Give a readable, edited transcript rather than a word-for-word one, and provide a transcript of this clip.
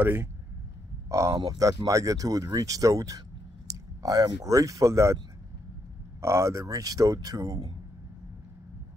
Of that magnitude reached out. I am grateful that they reached out to.